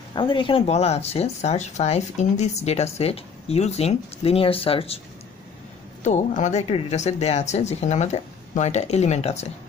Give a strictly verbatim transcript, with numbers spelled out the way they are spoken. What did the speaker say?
আমাদের এখানে বলা আছে search five in this data set using linear search. তো আমাদের একটা ডেটা সেট দেওয়া আছে যেখানে আমাদের নয়টা এলিমেন্ট আছে।